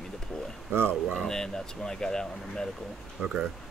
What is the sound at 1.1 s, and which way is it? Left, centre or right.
Speech, centre.